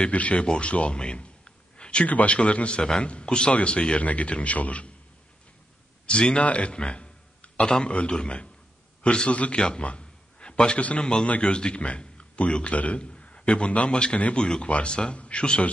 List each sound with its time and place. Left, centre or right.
0.0 s a man's voice: left
6.0 s a man's voice: left